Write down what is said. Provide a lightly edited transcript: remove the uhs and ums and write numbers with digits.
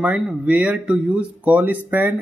Where to use colspan